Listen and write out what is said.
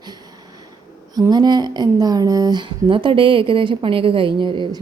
അങ്ങനെ എന്താണ് ഇന്നത്തെ ഡേ ഏകദേശം പണിയൊക്കെ കഴിഞ്ഞു. ഏകദേശം.